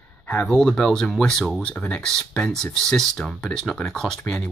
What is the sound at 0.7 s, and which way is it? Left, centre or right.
Speech, centre.